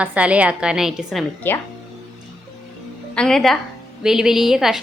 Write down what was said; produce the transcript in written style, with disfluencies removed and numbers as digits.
മസാലയാക്കാനായിട്ട് ശ്രമിക്കുക. അങ്ങനെ ഇതാ വലിയ വലിയ.